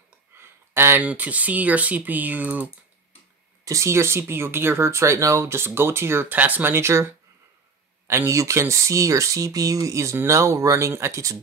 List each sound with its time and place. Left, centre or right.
0.4 s a sound: right
1.0 s speech: centre
3.6 s speech: right